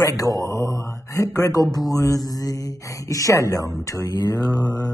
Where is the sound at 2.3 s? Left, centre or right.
Left.